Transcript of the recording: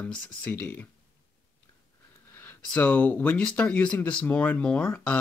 CD. So when you start using this more and more,